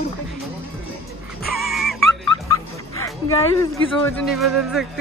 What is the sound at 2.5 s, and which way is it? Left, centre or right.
Bow-wow, centre.